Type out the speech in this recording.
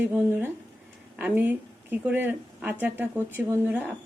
বন্ধুরা, আমি কি করে আচারটা করছি বন্ধুরা।